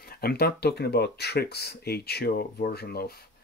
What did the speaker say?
I'm not talking about TriXX HO version of